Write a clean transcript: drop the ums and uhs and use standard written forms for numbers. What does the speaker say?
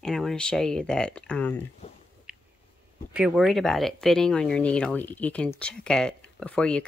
And I want to show you that if you're worried about it fitting on your needle, you can check it before you